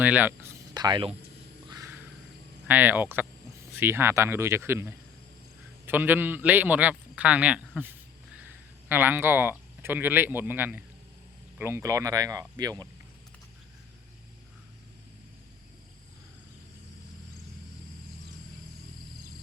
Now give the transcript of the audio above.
นี่แล้วถ่ายลง ให้ออกสัก4-5 ตันก็ดูจะขึ้นไหม ชนจนเละหมดครับข้างเนี้ย ข้างหลังก็ชนจนเละหมดเหมือนกันเนี่ย ลงกรอนอะไรก็เบี้ยวหมด